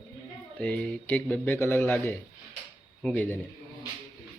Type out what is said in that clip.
તે કેક 2-2 કલાક લાગે. હું કહી દે ને.